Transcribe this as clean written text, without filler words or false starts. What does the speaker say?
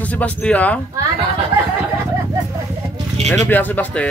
Si Basti, ah. May nobya si Basti.